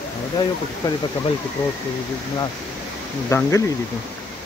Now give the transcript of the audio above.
او دا یو پکې ښکلی په کبل کې پروت دی، ناست. دانګلې دي که؟